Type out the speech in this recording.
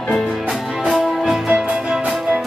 (no speech)